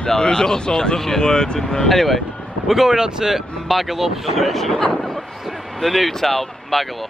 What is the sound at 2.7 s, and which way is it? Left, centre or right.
Speech, centre.